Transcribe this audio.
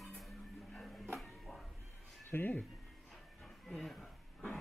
Is that you? Yeah.